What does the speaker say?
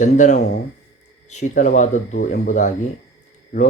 ಚಂದನವು ಶೀತಲವಾದದ್ದು ಎಂಬುದಾಗಿ.